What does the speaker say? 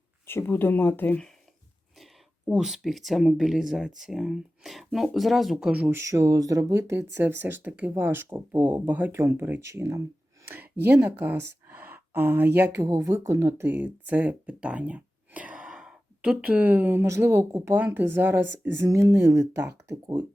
Чи буде мати успіх ця мобілізація? Ну, зразу кажу, що зробити це все ж таки важко по багатьом причинам. Є наказ, а як його виконати, це питання. Тут, можливо, окупанти зараз змінили тактику.